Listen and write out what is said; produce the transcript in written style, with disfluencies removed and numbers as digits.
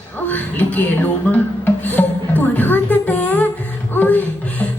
ลิเกรู้มาก ปวดท้องแต่แต่โอ้ย